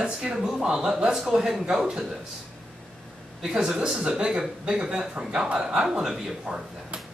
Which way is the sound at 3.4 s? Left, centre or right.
Centre.